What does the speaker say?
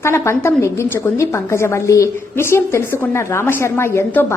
తన పంతం నెగ్గించుకుంది పంకజవల్లి. విషయం తెలుసుకున్న రామశర్మ ఎంతో